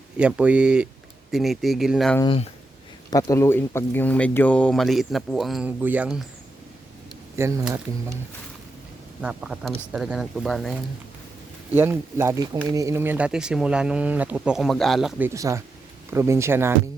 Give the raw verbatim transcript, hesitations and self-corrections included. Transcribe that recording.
Yan po tinitigil ng patuluin pag yung medyo maliit na po ang guyang. Yan mga timbang. Napakatamis talaga ng tuba na yan. Yan, lagi kong iniinom yan dati simula nung natuto ko mag-alak dito sa probinsya namin.